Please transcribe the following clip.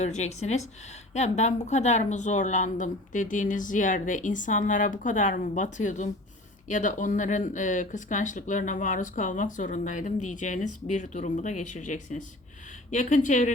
Göreceksiniz. Ya ben bu kadar mı zorlandım dediğiniz yerde insanlara bu kadar mı batıyordum ya da onların kıskançlıklarına maruz kalmak zorundaydım diyeceğiniz bir durumu da geçireceksiniz. Yakın çevre.